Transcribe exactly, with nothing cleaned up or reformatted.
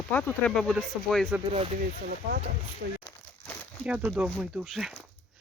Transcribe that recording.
Лопату треба буде з собою забирати. Дивіться, лопата стоїть. Я додому йду вже.